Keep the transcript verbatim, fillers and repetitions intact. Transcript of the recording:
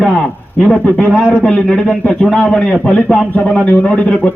ಇವತ್ತು ಬಿಹಾರದಲ್ಲಿ ನಡೆದಂತ ಚುನಾವಣೆಯ ಫಲಿತಾಂಶವನ್ನ ನೀವು ನೋಡಿದ್ರೆ.